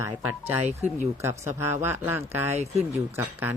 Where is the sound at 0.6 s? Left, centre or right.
Right.